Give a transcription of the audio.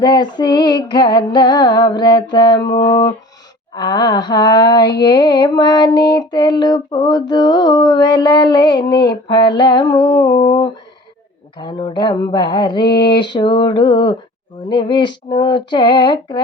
ఘన వ్రతము. ఆహా ఏమని తెలుపుదు వెలలేని ఫలము. ఘనుడంబరీషుడు ముని విష్ణు చక్ర.